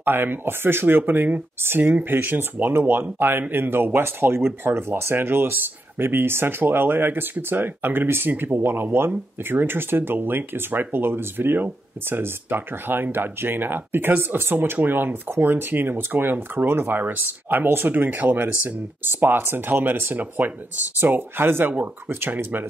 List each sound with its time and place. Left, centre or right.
0.0 s speech: right